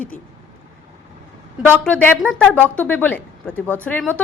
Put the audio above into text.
Doctor Debnath তার বক্তব্যে বলেন, প্রতি বছরের মতো।